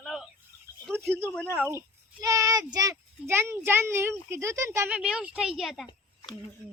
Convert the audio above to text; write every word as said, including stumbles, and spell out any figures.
શું થયું તું મને આવું? એટલે જન જન જન એમ કીધું તું ને, તમે બેહોશ થઈ ગયા હતા.